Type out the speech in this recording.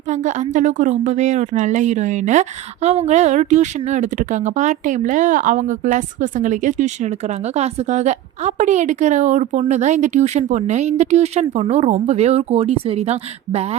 அந்த அளவுக்கு ரொம்பவே ஒரு நல்ல ஹீரோயின். அவங்க ஒரு டியூஷனும் எடுத்துகிட்டு இருக்காங்க. பார்ட் டைமில் அவங்க கிளாஸ் பசங்களுக்கே டியூஷன் எடுக்கிறாங்க காசுக்காக. அப்படி எடுக்கிற ஒரு பொண்ணு தான் இந்த டியூஷன் பொண்ணு. இந்த டியூஷன் பொண்ணு ரொம்பவே ஒரு கோடீஸ்வரி தான்.